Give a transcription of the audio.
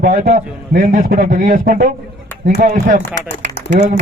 బాధ్యత నేను తీసుకుంటాను తెలియజేసుకుంటూ, ఇంకో విషయం, ఈరోజు.